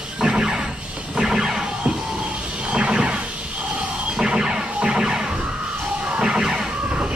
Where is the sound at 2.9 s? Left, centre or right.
Right.